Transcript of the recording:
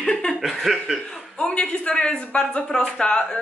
U mnie historia jest bardzo prosta.